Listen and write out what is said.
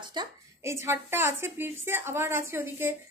এই ঝাড়টা আছে প্লিটসে, আবার আছে ওদিকে।